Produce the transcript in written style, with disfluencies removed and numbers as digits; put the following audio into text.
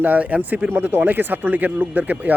এনসিপির মধ্যে তো অনেকে ছাত্রলীগের লোকদেরকে।